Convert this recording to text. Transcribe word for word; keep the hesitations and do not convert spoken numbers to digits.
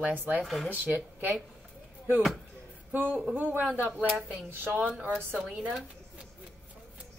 Last laugh in this shit, okay? Who, who, who wound up laughing, Sean or Selena?